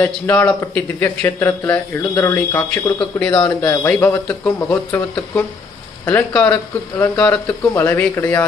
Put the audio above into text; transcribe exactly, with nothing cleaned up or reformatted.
சின்னாளப்பட்டி திவ்ய கஷேத்திரத்தில் எழுந்தருளி காட்சி கொடுக்கக்கூடியதான இந்த வைபவத்துக்கும் மகோத்சவத்துக்கும் அலங்காரக்கு அலங்காரத்துக்கும் அளவே கிடையாது.